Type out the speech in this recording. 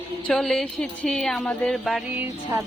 চলে এসেছি আমাদের বাড়ির ছাদ।